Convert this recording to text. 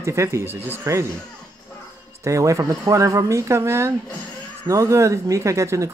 50-50s. It's just crazy. Stay away from the corner from Mika, man. It's no good if Mika gets in the